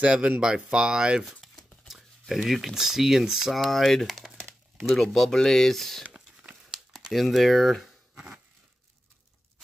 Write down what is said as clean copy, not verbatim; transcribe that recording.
7 by 5. As you can see inside, little bubblies in there.